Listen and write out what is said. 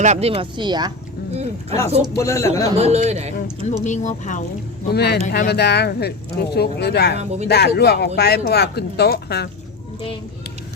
ลาบดิบมาเสีย ลาบสุกเบิดเลยแหละก็ได้ เบิดเลยไหน มันบ่มีงัวเผา บ่แม่นธรรมดาเฮ็ดสุกๆหรือดาดลวกออกไปเพราะว่าขึ้นโต๊ะฮะ แดง